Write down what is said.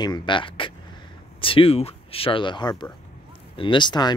Came back to Charlotte Harbor, and this time.